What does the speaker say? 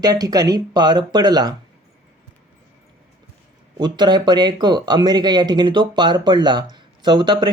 त्या ठिकाणी पार पडला? उत्तर आहे पर्याय क, अमेरिका या ठिकाणी तो पार पडला. चौथा प्रश्न.